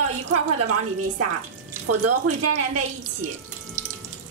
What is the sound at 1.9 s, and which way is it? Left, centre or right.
A woman's voice, right.